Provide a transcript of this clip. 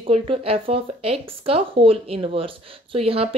Equal to f of x का whole inverse. सो यहाँ पे।